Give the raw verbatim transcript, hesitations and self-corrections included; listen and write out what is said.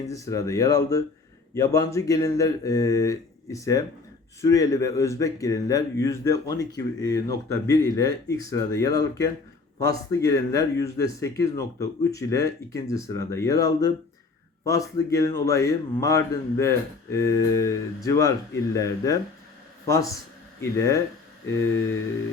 Sırada yer aldı. Yabancı gelinler e, ise Suriyeli ve Özbek gelinler yüzde on iki nokta bir ile ilk sırada yer alırken Faslı gelinler yüzde sekiz nokta üç ile ikinci sırada yer aldı. Faslı gelin olayı Mardin ve e, civar illerde Fas ile e,